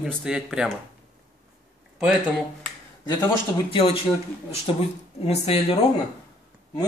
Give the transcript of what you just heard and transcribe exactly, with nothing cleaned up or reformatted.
Будем стоять прямо. Поэтому для того, чтобы тело человека, чтобы мы стояли ровно, мы